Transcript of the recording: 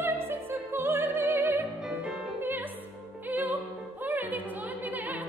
Since you called me. Yes, you already told me that.